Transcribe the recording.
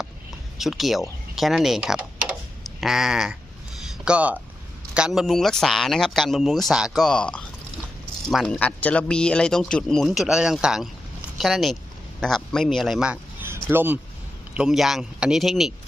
ชุดเกี่ยวแค่นั้นเองครับ ก็ การบำรุงรักษานะครับ การบำรุงรักษาก็ มันอัดจระบีอะไรตรงจุดหมุนจุดอะไรต่างๆ แค่นั้นเองนะครับ ไม่มีอะไรมาก ลมยาง อันนี้เทคนิค